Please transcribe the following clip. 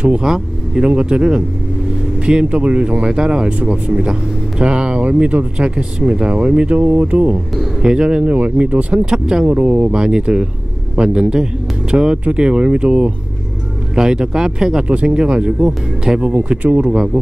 조화 이런 것들은 BMW 정말 따라갈 수가 없습니다. 자, 월미도 도착했습니다. 월미도도 예전에는 월미도 선착장으로 많이들 왔는데 저쪽에 월미도 라이더 카페가 또 생겨가지고 대부분 그쪽으로 가고.